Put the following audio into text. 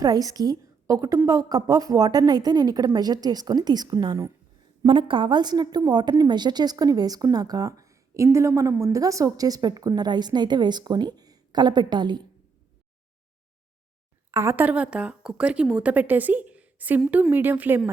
రైస్కి 1.25 cup of వాటర్ని అయితే నేను ఇక్కడ మెజర్ చేసుకొని తీసుకున్నాను. మనకు కావాల్సినట్లు వాటర్ని మెజర్ చేసుకొని వేసుకున్నాక ఇందులో మనం ముందుగా సోక్ చేసి పెట్టుకున్న రైస్ని అయితే వేసుకొని కలపెట్టాలి. ఆ తర్వాత కుక్కర్కి మూత పెట్టేసి SIM to medium flame.